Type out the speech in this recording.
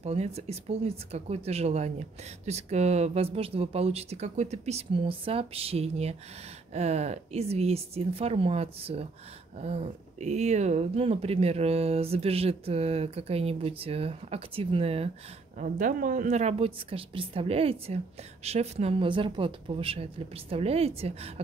исполнится какое-то желание. То есть, возможно, вы получите какое-то письмо, сообщение, известие, информацию. И, ну, например, забежит какая-нибудь активная дама на работе, скажет: представляете, шеф нам зарплату повышает, или представляете,